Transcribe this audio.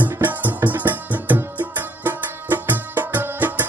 (no speech)